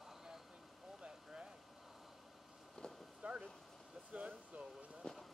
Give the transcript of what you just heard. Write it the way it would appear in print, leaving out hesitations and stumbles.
That thing pull that drag. Started. That's good. So, wasn't it?